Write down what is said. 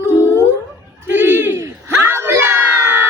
2, 3, হামলা।